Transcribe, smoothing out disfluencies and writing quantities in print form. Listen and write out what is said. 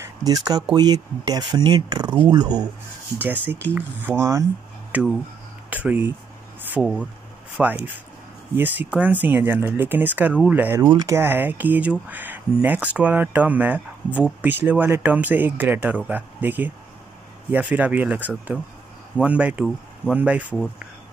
जिसका कोई एक डेफिनेट रूल हो, जैसे कि 1 2 3 4 5, ये सीक्वेंस ही है जनरल, लेकिन इसका रूल है। रूल क्या है कि ये जो नेक्स्ट वाला टर्म है वो पिछले वाले टर्म से एक ग्रेटर होगा। देखिए, या फिर आप ये लिख सकते हो 1/2, 1/4।